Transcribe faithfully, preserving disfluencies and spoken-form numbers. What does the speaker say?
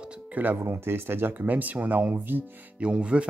Que la volonté, c'est-à-dire que même si on a envie et on veut faire